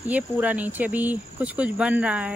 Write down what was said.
ये पूरा नीचे भी कुछ कुछ बन रहा है।